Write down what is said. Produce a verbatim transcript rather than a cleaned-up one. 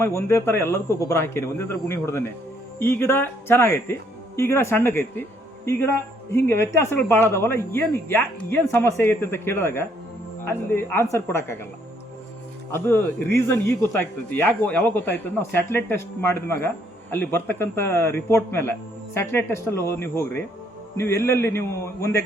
ಒಂದೇ ಥರ ಎಲ್ಲದಕ್ಕೂ ಗೊಬ್ಬರ ಹಾಕೀನಿ, ಒಂದೇ ಥರ ಗುಣಿ ಹೊಡೆದನೆ. ಈ ಗಿಡ ಚೆನ್ನಾಗೈತಿ, ಈ ಗಿಡ ಸಣ್ಣಗೈತಿ, ಈ ಗಿಡ ಹಿಂಗೆ ವ್ಯತ್ಯಾಸಗಳು ಭಾಳ ಅದಾವಲ್ಲ, ಏನು ಯಾ ಏನು ಸಮಸ್ಯೆ ಆಗೈತಿ ಅಂತ ಕೇಳಿದಾಗ ಅಲ್ಲಿ ಆನ್ಸರ್ ಕೊಡೋಕ್ಕಾಗಲ್ಲ. ಅದು ರೀಸನ್ ಈಗ ಗೊತ್ತಾಗ್ತೈತಿ. ಯಾಕೆ ಯಾವಾಗ ಗೊತ್ತಾಯ್ತು? ನಾವು ಸ್ಯಾಟಲೈಟ್ ಟೆಸ್ಟ್ ಮಾಡಿದ ಮ್ಯಾಗ ಅಲ್ಲಿ ಬರ್ತಕ್ಕಂಥ ರಿಪೋರ್ಟ್ ಮೇಲೆ, ಸ್ಯಾಟಲೈಟ್ ಟೆಸ್ಟಲ್ಲಿ ನೀವು ಹೋಗ್ರಿ, ನೀವು ಎಲ್ಲೆಲ್ಲಿ ನೀವು ಒಂದು.